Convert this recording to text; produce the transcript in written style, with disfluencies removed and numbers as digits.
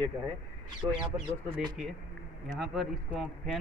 का है। तो यहाँ पर दोस्तों देखिए, यहाँ पर इसको हम फैन।